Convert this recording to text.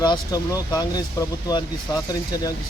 రాష్ట్రంలో కాంగ్రెస్ ప్రభుత్వానికి సహకరించడానికి.